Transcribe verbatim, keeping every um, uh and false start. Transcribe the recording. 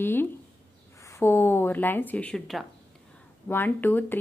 Four lines you should draw. One, two, three.